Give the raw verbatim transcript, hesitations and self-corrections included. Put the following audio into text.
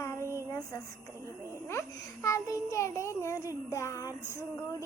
അറിയുന്ന സബ്സ്ക്രൈബ് ചെയ്യണേ. അതിന്റെ ഇടയിൽ ഞാനൊരു ഡാൻസും കൂടി.